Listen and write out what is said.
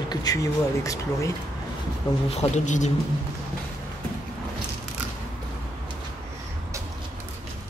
Quelques tuyaux à aller explorer. On vous fera d'autres vidéos.